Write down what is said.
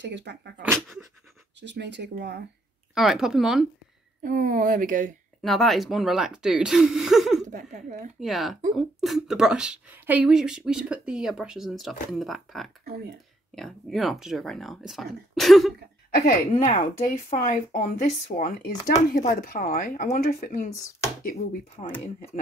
Take his backpack off. Just may take a while. All right, pop him on. Oh, there we go. Now that is one relaxed dude. The backpack there. Yeah. Ooh, the brush. Hey, we should put the brushes and stuff in the backpack. Oh, yeah. Yeah, you don't have to do it right now. It's fine. Okay. Okay, now day 5 on this one is down here by the pie. I wonder if it means it will be pie in here. No.